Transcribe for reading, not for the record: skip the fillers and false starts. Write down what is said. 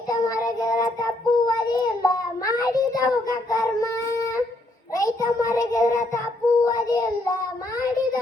ರೈತ ಮರಗಿದ್ರ ತಪ್ಪುವುದಿಲ್ಲ ಮಾಡಿದವಗ ಕರ್ಮ. ರೈತ ಮರಗಿದ್ರ ತಪ್ಪುವುದಿಲ್ಲ ಮಾಡಿದ.